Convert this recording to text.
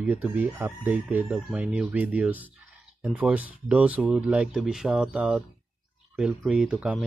You to be updated of my new videos. And for those who would like to be shout out, feel free to comment.